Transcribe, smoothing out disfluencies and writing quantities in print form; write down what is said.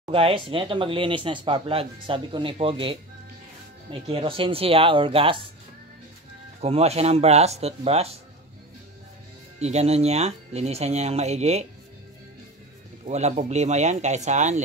Guys, ganito maglinis ng spark plug. Sabi ko ni Pogi, may kerosene siya or gas. Kumuha siya ng brush, toothbrush. Iganon niya, linisan niya ng maigi. Walang problema yan kahit saan.